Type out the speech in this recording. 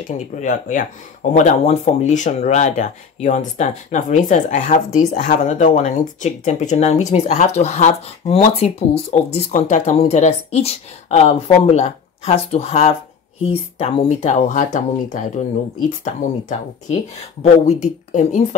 Checking the product, yeah, or more than one formulation rather, you understand. Now, for instance, I have this, I have another one, I need to check the temperature now, which means I have to have multiples of this contact thermometer. That's each formula has to have his thermometer or her thermometer, I don't know, its thermometer, okay. But with the